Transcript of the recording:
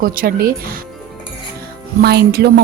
వచ్చండి. మా ఇంట్లో మా